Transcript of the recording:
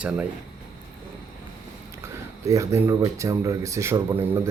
নাই। তো একদিনের বাচ্চা আমরা গেছে সর্বনিম্ন।